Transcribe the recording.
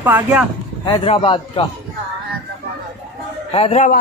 आ गया हैदराबाद का, हैदराबाद।